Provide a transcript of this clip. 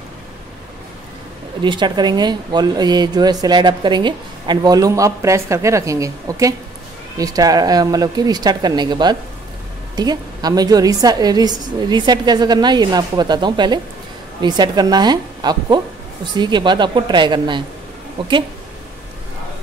Restart करेंगे, ये जो है स्लाइड अप करेंगे and volume up press करके रखेंगे। ओके, रिस्टार्ट मतलब कि रिस्टार्ट करने के बाद, ठीक है, हमें जो रीसेट कैसे करना है ये मैं आपको बताता हूँ। पहले रीसेट करना है आपको, उसी के बाद आपको ट्राई करना है। ओके।